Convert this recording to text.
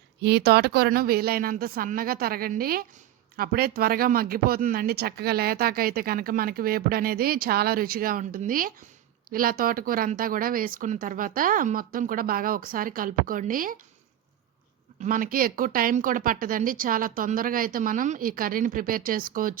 ఈ తోటకూరను వీలైనంత సన్నగా తరగండి, అప్పుడే త్వరగా మగ్గిపోతుందండి. చక్కగా లేతాకైతే కనుక మనకి వేపుడు అనేది చాలా రుచిగా ఉంటుంది. ఇలా తోటకూర అంతా కూడా వేసుకున్న తర్వాత మొత్తం కూడా బాగా ఒకసారి కలుపుకోండి. మనకి ఎక్కువ టైం కూడా పట్టదండి, చాలా తొందరగా అయితే మనం ఈ కర్రీని ప్రిపేర్ చేసుకోవచ్చు.